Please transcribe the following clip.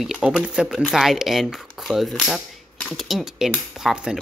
We open this up inside and close this up and pops into.